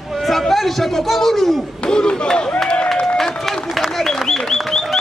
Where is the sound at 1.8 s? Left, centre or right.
Left.